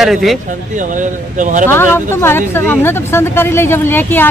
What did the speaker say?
रही थी। शांति हमारे जब हमारे हाँ, हम तो हमने तो पसंद कर ही ली जब लेके आ।